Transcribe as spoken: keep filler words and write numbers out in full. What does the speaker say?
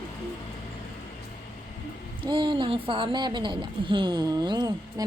เอ๊ะนางฟ้าแม่ไปไหนเนี่ยอื้อหือแม่